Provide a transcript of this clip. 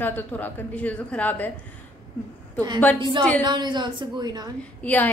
तो थोड़ा कंडीशन तो खराब है तो, but lockdown is also going on. Yeah.